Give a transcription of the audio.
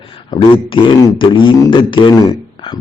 அப்படியே தேன், தெளிந்த தேன்.